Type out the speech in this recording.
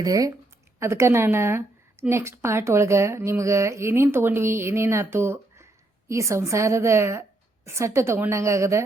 ಇದೆ. ಅದಕ್ಕೆ ನಾನು ನೆಕ್ಸ್ಟ್ ಪಾರ್ಟ್ ಒಳಗೆ ನಿಮ್ಗೆ ಏನೇನು ತೊಗೊಂಡ್ವಿ, ಏನೇನಾಯ್ತು, ಈ ಸಂಸಾರದ ಸಟ್ಟು ತೊಗೊಂಡಂಗೆ ಆಗದ.